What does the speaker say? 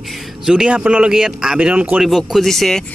যদি আপোনালোকে ইয়াত আবেদন কৰিব খুজিছে।